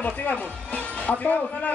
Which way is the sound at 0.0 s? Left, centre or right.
Left.